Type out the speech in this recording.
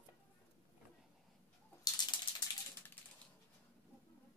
(no speech)